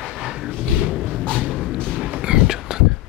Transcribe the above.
ちょっとね。